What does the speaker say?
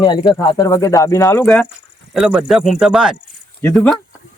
હલકા ખાતર વગેરે દાબીને આલું કે એટલે બધા ફૂમતા બહાર. જીતુભા.